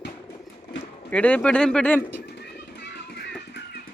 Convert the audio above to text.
ఇటు దింపు, ఇటు దింపు, ఇటు దింపు.